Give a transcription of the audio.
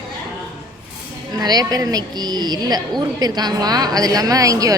நிறைய பேர் இன்னைக்கு இல்லை, ஊருக்கு போயிருக்காங்களாம். அது இல்லாமல் இங்கே.